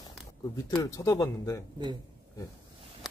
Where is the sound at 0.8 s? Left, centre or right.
Centre.